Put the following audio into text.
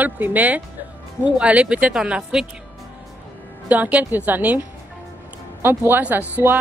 Primaire pour aller peut-être en Afrique dans quelques années. On pourra s'asseoir.